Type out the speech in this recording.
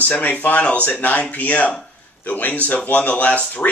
Semifinals at 9 p.m. The Wings have won the last 3